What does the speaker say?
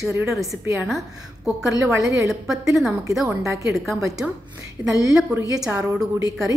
കറിയുടെ റെസിപ്പിയാണ്. കുക്കറിൽ വളരെ എളുപ്പത്തിൽ നമുക്കിത് ഉണ്ടാക്കിയെടുക്കാൻ പറ്റും. നല്ല കുറുകിയ ചാറോടുകൂടി കറി.